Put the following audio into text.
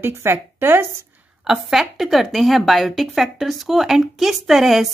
Factors affect करते हैं biotic factors को एंड किस तरह।